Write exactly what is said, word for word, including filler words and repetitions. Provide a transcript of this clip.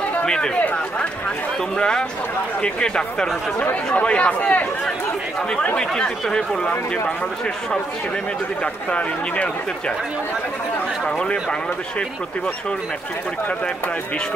মেয়েদের, তোমরা কে কে ডাক্তার হতে চাও? সবাই হাত তুলল। আমি খুবই চিন্তিত হয়ে পড়লাম যে বাংলাদেশের সব ছেলে মেয়ে যদি ডাক্তার ইঞ্জিনিয়ার হতে চায়, তাহলে বাংলাদেশে প্রতি বছর ম্যাট্রিক পরীক্ষা দেয় প্রায় বিশ।